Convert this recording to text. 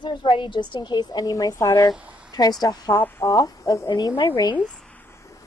Scissors ready just in case any of my solder tries to hop off of any of my rings.